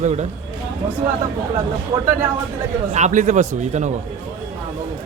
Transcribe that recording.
कुठं? बसू आता, भूक लागलं, पोटाने आवाज दिला की बसू. आपली इथे बसू, इथं नको. हा, बघू.